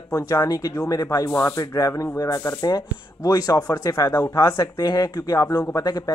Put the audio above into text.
पहुंचानी कि जो मेरे भाई वहाँ पे ड्राइविंग वगैरह करते हैं वो इस ऑफ़र से फ़ायदा उठा सकते हैं, क्योंकि आप लोगों को पता है कि।